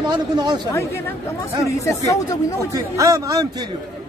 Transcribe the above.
I'm going to answer. I'm asking you. He says soldier, we know. Okay, I am telling you.